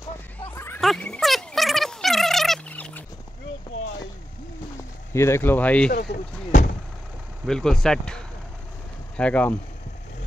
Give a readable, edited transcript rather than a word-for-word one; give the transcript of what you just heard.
ये देख लो भाई, बिल्कुल सेट है काम।